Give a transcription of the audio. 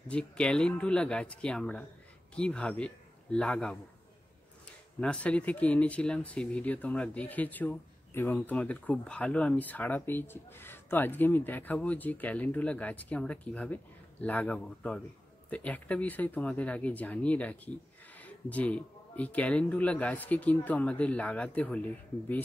যে ক্যালেন্ডুলা গাছকে আমরা কিভাবে লাগাবো। নার্সারি থেকে এনেছিলাম, সেই ভিডিও তোমরা দেখেছো এবং তোমাদের খুব ভালো আমি সাড়া পেয়েছি। তো আজকে আমি দেখাবো যে ক্যালেন্ডুলা গাছকে আমরা কিভাবে লাগাবো টবে। তো একটা বিষয় তোমাদের আগে জানিয়ে রাখি যে এই ক্যালেন্ডুলা গাছকে কিন্তু আমাদের লাগাতে হলে বেশি